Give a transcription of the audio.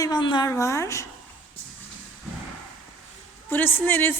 Hayvanlar var. Burası neresi?